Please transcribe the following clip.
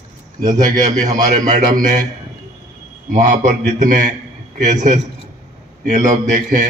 जैसा कि अभी हमारे मैडम ने वहाँ पर जितने केसेस ये लोग देखे।